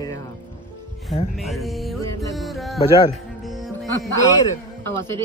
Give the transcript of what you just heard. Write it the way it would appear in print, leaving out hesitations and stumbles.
बाजार।